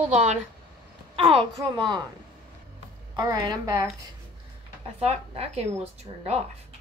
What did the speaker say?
Hold on. Oh, come on. Alright, I'm back. I thought that game was turned off.